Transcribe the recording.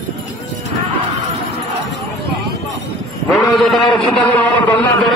మూడవ జత వారు సిద్ధంగా రావాలి. బండ్ల.